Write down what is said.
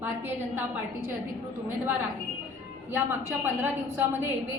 भारतीय जनता पार्टीचे अधिकृत उमेदवार आहे. या मागच्या 15 दिवसामध्ये.